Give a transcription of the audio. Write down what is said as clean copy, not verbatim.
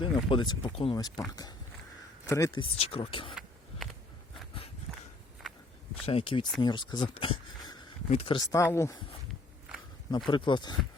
Обходиться по колу весь парк. 3000 кроків. Ще які відстані розказати. Від кристалу, наприклад,